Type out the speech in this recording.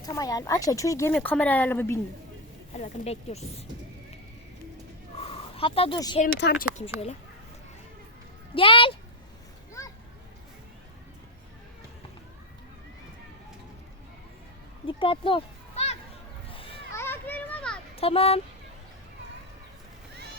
Tam ayarlı. Arkadaşlar çocuk yemiyor, kamera ayarlama bilmiyor. Hadi bakın bekliyoruz. Hatta dur şerimi tam çekeyim şöyle. Gel. Dikkatli ol. Bak. Ayaklarıma bak. Tamam.